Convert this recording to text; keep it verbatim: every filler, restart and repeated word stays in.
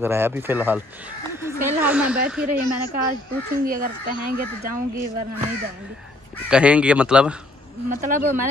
है अभी फिलहाल? फिलहाल मैं बैठी रही, मैंने कहा पूछूंगी, अगर कहेंगे तो जाऊंगी, वरना नहीं जाऊंगी। कहेंगे मतलब? मतलब मैंने।